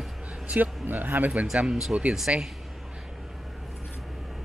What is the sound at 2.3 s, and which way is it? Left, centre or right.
Speech, right.